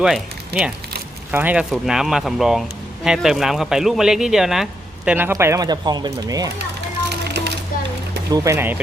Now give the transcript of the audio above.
ด้วย เนี่ยเขาให้กระสุนน้ำมาสำรอง ให้เติมน้ำเข้าไปลูกมันเล็กนิดเดียวนะ เติมน้ำเข้าไปแล้วมันจะพองเป็นแบบนี้ อยากไปลองมาดูกัน ดูไปไหนไป